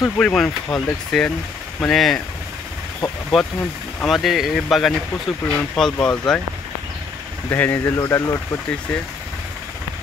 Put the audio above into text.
প্রচুর পরিমাণ ফল দেখছেন, মানে বর্তমান আমাদের এই বাগানে প্রচুর পরিমাণ ফল পাওয়া যায়। দেখেন এই যে লোডার লোড করতেছে।